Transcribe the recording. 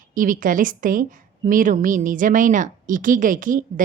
ఇవి కలిస్తే మీరు మీ నిజమైన ఇకిగైకి.